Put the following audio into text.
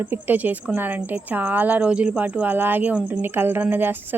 హార్పిక్తో చేసుకున్నారంటే చాలా రోజుల పాటు అలాగే ఉంటుంది. కలర్ అన్నది అస్సలు.